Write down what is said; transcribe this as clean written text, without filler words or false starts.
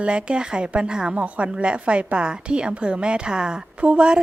และแก้ไขปัญหาหมอกควันและไฟป่าที่อำเภอแม่ทา ผู้ว่า